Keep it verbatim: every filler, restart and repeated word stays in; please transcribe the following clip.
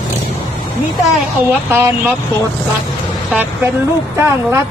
มิได้อวตารมาโปรดสัตว์แต่เป็นลูกจ้างรัฐ